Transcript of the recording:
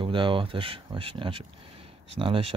Udało też właśnie, znaczy znaleźć.